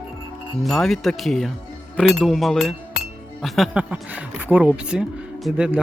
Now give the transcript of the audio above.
Навіть такі придумали в коробці. Іде для.